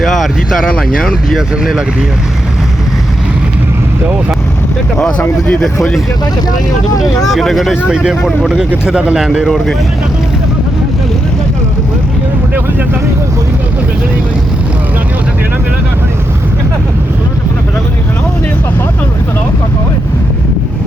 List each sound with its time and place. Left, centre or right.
0.0 s speech: centre
5.5 s speech: centre
7.2 s speech: centre
7.9 s speech: centre
8.9 s speech: centre
9.1 s speech: centre